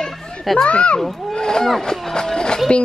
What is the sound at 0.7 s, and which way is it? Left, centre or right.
Speech, left.